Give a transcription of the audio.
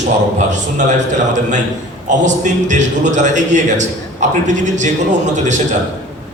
শোয়ার অভ্যাস, সুন্নাহ লাইফস্টাইল আমাদের নাই। অমুসলিম দেশগুলো যারা এগিয়ে গেছে, আপনি পৃথিবীর যে কোনো উন্নত দেশে যান,